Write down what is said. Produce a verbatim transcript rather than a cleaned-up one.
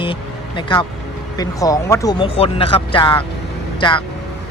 นะครับเป็นของวัตถุมงคลนะครับจาก จาก